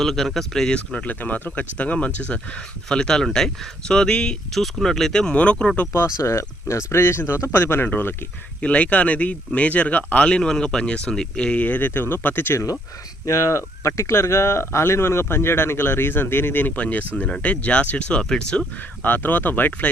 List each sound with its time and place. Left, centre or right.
0.0 s speech: centre
6.1 s speech: left
8.6 s speech: centre
13.2 s speech: left; by 18.6 s centre
19.0 s speech: left